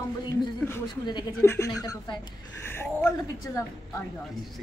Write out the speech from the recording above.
বলে ইন্দ্রজিৎ ঘোষ খুলে রেখেছে নতুন একটা profile. All the pictures are yours.